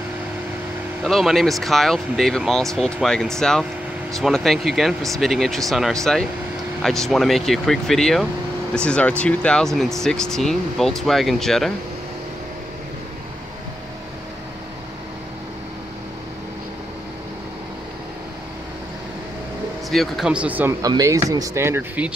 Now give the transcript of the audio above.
Hello, my name is Kyle from David Moss Volkswagen South. Just want to thank you again for submitting interest on our site. I just want to make you a quick video. This is our 2016 Volkswagen Jetta. This vehicle comes with some amazing standard features.